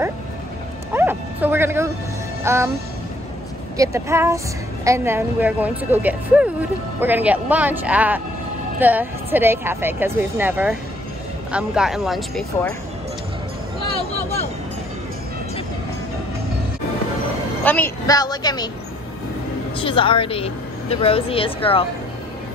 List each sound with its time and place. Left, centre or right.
0.9 s music: centre
3.7 s speech: centre
17.6 s a woman's voice: centre
19.8 s a woman's voice: centre